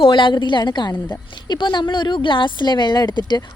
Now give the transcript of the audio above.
ഗോളാകൃതിയിലാണ് കാണുന്നത്. ഇപ്പോൾ നമ്മളൊരു ഗ്ലാസ്സിലെ വെള്ളം എടുത്തിട്ട്